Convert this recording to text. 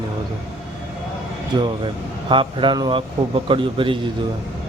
બધું. જો ભાઈ, ફાફડાનું આખું બકડિયું ભરી દીધું.